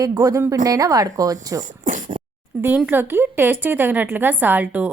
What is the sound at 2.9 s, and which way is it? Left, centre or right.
A woman's voice, right.